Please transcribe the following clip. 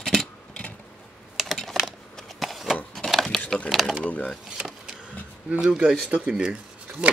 Oh, he's stuck in there, the little guy. The little guy's stuck in there. Come on.